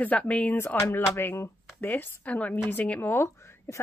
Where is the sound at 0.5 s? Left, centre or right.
Left.